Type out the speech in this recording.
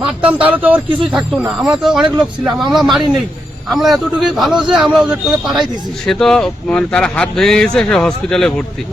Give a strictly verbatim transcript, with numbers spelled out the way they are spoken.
মারতাম তাহলে তো ওর কিছুই থাকতো না। আমরা তো অনেক লোক ছিলাম, আমরা মারি নেই। আমরা এতটুকুই ভালো যে আমরা ওদের পাঠাই দিছি। সে তো মানে তার হাত ভেঙে গেছে, সে হসপিটালে ভর্তি।